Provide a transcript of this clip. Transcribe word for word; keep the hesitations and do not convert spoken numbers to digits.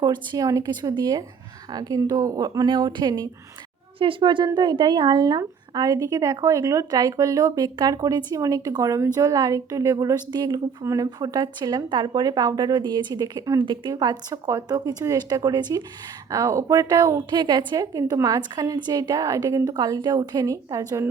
করছি অনেক কিছু দিয়ে, কিন্তু মানে ওঠেনি। শেষ পর্যন্ত এটাই আনলাম। আর এদিকে দেখো, এগুলো ট্রাই করলেও বেকার করেছি, মানে একটু গরম জল আর একটু লেবু রস দিয়ে এগুলো মানে ফোটাচ্ছিলাম, তারপরে পাউডারও দিয়েছি। দেখে মানে দেখতেই পাচ্ছ কত কিছু চেষ্টা করেছি। ওপরেরটা উঠে গেছে, কিন্তু মাঝখানের যে এটা, এটা কিন্তু কালিটা ওঠেনি, তার জন্য।